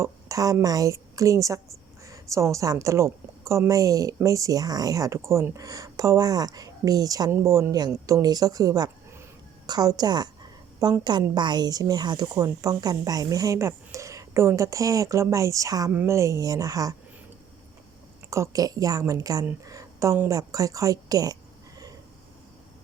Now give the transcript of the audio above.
ถ้าไม้กลิ้งสัก 2-3 ตลบก็ไม่เสียหายค่ะทุกคน เพราะว่ามีชั้นบนอย่างตรงนี้ก็คือแบบ เขาจะ ป้องกันใบใช่ไหมคะทุกคน ป้องกันใบไม่ให้แบบ โดนกระแทกแล้วใบช้ำอะไรอย่างเงี้ยนะคะ ก็แกะยากเหมือนกัน ต้องแบบค่อยๆแกะ